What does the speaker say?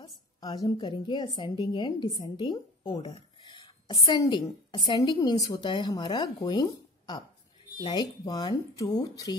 आज हम करेंगे ascending and descending order. Ascending means होता है हमारा going up, like 1 2 3।